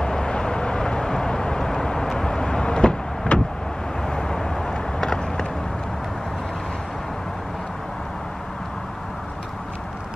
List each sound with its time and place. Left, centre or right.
0.0 s vehicle: left